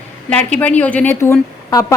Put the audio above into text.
लाडकी बहीण योजनेतून.